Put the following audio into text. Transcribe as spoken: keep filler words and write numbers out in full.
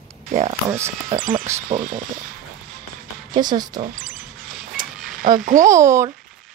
Yeah, I'm, I'm exposing it. ¿Qué es esto? A gold?